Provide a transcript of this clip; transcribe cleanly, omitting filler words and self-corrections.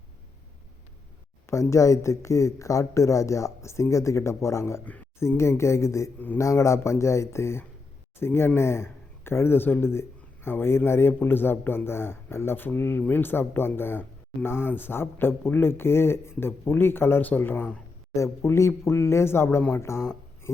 பஞ்சாயத்துக்கு காட்டு ராஜா சிங்கத்துக்கிட்ட போகிறாங்க. சிங்கம் கேட்குது, என்னங்கடா பஞ்சாயத்து? சிங்கண்ணே, கழுதை சொல்லுது, நான் வயிறு நிறைய புல் சாப்பிட்டு வந்தேன், நல்லா ஃபுல் மீல் சாப்பிட்டு வந்தேன். நான் சாப்பிட்ட புல்லுக்கு இந்த புலி கலர் சொல்கிறான். இந்த புலி புல்லே சாப்பிட மாட்டான்.